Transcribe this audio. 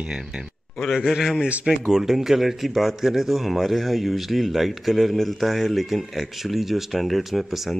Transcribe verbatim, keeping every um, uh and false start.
हैं। और अगर हम इसमें गोल्डन कलर की बात करें तो हमारे यहाँ usually light colour मिलता है, लेकिन एक्चुअली जो स्टैंडर्ड्स में पसंद।